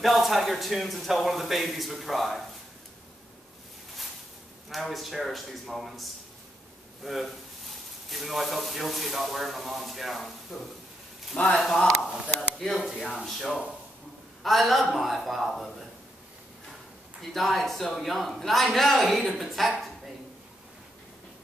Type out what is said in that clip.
Belt out your tunes until one of the babies would cry. And I always cherished these moments. Even though I felt guilty about wearing my mom's gown. My father felt guilty, I'm sure. I love my father, but he died so young, and I know he'd have protected me.